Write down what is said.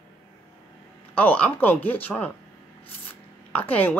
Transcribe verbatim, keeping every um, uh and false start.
Oh, I'm gonna get Trump. I can't wait.